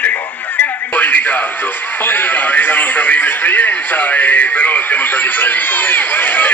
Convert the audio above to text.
Seconda. Un po' in ritardo, è la nostra prima esperienza, però siamo stati bravissimi.